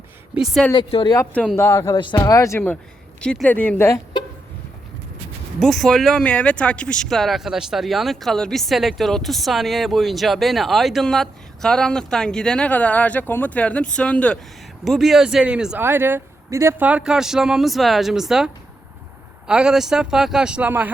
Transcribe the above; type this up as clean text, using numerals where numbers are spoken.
Bir selektör yaptığımda arkadaşlar, aracımı kilitlediğimde bu follow me ve takip ışıkları arkadaşlar yanık kalır. Bir selektör 30 saniye boyunca beni aydınlat. Karanlıktan gidene kadar araca komut verdim, söndü. Bu bir özelliğimiz ayrı. Bir de far karşılamamız var aracımızda. Arkadaşlar, far karşılama.